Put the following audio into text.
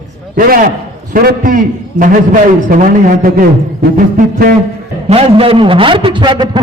એવા સુરતથી મહેશભાઈ સવાણી આ તકે ઉપસ્થિત છે. મહેશભાઈનું હાર્દિક સ્વાગત.